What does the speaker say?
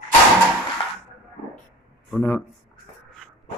Bunu.